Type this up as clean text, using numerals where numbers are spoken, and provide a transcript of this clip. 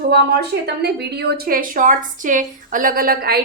જોવા મળશે તમને. વિડીયો છે, શોર્ટ્સ છે, અલગ અલગ.